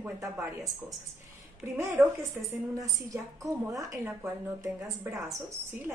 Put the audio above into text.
Cuenta varias cosas. Primero, que estés en una silla cómoda en la cual no tengas brazos, ¿sí? La